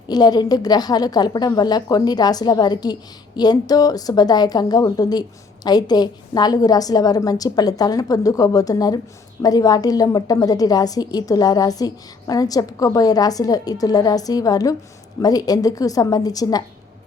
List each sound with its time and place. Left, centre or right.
0.1 s a woman's voice: centre